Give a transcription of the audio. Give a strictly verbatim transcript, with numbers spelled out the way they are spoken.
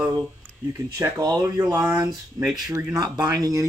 You can check all of your lines, make sure you're not binding any.